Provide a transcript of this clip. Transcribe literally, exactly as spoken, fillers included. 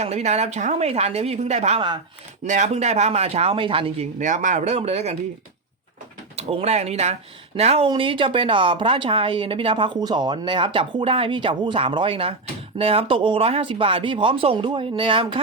นะพี่นะนะครับเช้าไม่ทันเดี๋ยวพี่เพิ่งได้พระมานะครับเพิ่งได้พระมาเช้าไม่ทันจริงๆนะครับมาเริ่มเลยแล้วกันพี่ องค์แรกนี้นะนะองค์นี้จะเป็นเอ่อพระชัยนะพี่นะพระครูสอนนะครับจับคู่ได้พี่จับคู่สามร้อยเองนะนะครับตกองค์ร้อยห้าสิบบาทพี่พร้อมส่งด้วยนะครับ